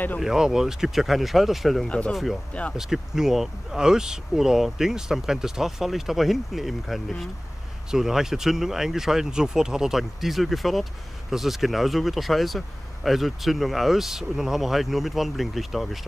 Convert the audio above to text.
Ja, aber es gibt ja keine Schalterstellung da dafür. Ja. Es gibt nur aus oder Dings, dann brennt das Tragfahrlicht, aber hinten eben kein Licht. So, dann habe ich die Zündung eingeschaltet, sofort hat er dann Diesel gefördert. Das ist genauso wieder scheiße. Also Zündung aus und dann haben wir halt nur mit Warnblinklicht dargestellt.